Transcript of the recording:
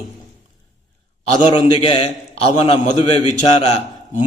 ಅದರೊಂದಿಗೆ ಅವನ ಮದುವೆ ವಿಚಾರ.